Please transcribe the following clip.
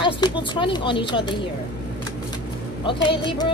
Is people turning on each other here? Okay, Libra?